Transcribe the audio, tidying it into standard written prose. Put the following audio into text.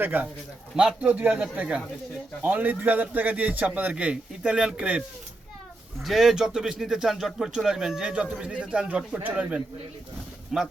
টাকা, মাত্র 2000 টাকা, অনলি 2000 টাকা দিয়ে দিচ্ছি আপনাদেরকে ইতালিয়ান ক্রেপ। যে যত পিস নিতে চান ঝটপট চলে আসবেন, যে যত পিস নিতে চান ঝটপট চলে আসবেন। মাত্র।